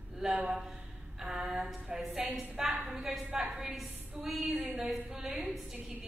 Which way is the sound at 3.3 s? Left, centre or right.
Right.